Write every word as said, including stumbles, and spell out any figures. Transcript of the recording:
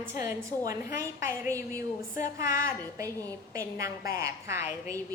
เชิญชวนให้ไปรีวิวเสื้อผ้าหรือไปเป็นนางแบบถ่ายรีวิว